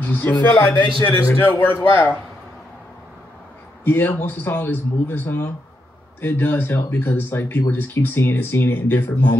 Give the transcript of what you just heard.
You feel like that shit is still worthwhile? Yeah, once the song is moving some, it does help because it's like people just keep seeing it in different moments.